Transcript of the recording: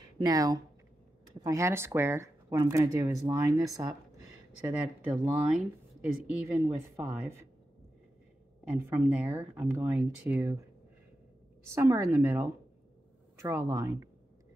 Now, if I had a square, what I'm going to do is line this up so that the line is even with 5. And from there, I'm going to, somewhere in the middle, draw a line.